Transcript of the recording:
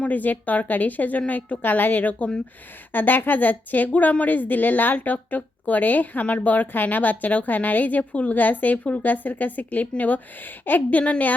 মরিচের তরকারি, সেজন্য একটু কালার এরকম দেখা যাচ্ছে। গুঁড়ামরিচ দিলে লাল টকটক করে, আমার বর খায় না, বাচ্চারাও খায় না। আর এই যে ফুল গাছ, এই ফুল গাছের কাছে ক্লিপ নেব, একদিনও নেওয়া।